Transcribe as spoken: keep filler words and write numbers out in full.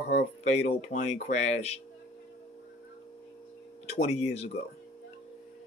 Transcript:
Her fatal plane crash twenty years ago.